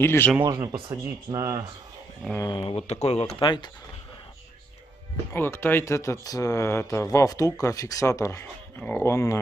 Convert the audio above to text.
Или же можно посадить на вот такой локтайт. Локтайт этот, это вал втулка, фиксатор. Он